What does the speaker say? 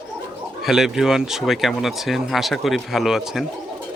Hello everyone, সবাই কেমন আছেন? আশা করি ভালো আছেন।